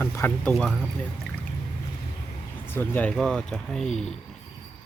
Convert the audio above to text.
พันๆตัวครับเนี่ย ส่วนใหญ่ก็จะให้